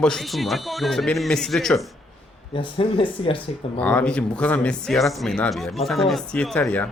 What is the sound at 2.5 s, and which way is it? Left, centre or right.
Speech, centre.